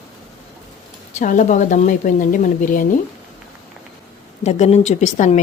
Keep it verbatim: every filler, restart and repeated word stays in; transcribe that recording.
చాలా బాగా దమ్ అయిపోయిందండి మన బిర్యానీ. దగ్గర నుంచి చూపిస్తాను.